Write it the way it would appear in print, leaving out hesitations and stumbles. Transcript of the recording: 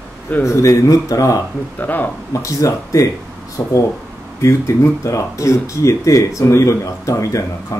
筆で塗ったら、塗ったら、まあ、傷あって、そこをビューって塗ったら傷消えて、その色にあったみたいな感。